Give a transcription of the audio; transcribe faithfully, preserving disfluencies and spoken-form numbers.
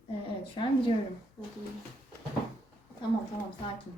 Ee, Evet, şu an giriyorum. Tamam tamam, sakin.